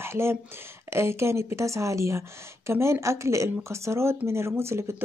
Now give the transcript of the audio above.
أحلام كانت بتسعى ليها. كمان أكل المكسرات من الرموز اللي بتدل.